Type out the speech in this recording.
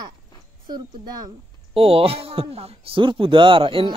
सुरपुदम। ओ, सुरपुदर। N.